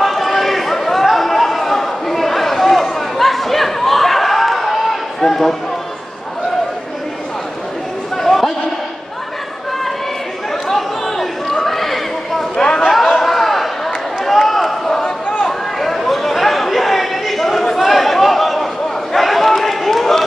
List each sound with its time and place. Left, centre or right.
0.0 s chatter: centre
8.2 s a sound: centre
10.7 s chatter: centre
12.5 s chatter: centre
13.0 s a sound: centre
15.8 s chatter: centre
19.1 s run: centre